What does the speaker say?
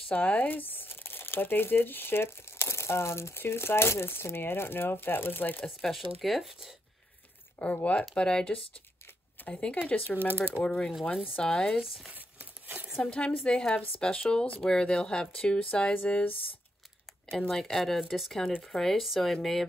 Size, but they did ship two sizes to me. I don't know if that was like a special gift or what, but I think I just remembered ordering one size. Sometimes they have specials where they'll have two sizes and like at a discounted price, so I may have